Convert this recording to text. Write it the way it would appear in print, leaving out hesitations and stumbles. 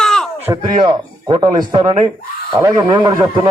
క్షత్రియ కోటాలు ఇస్తానని, అలాగే నేను కూడా చెప్తున్నా.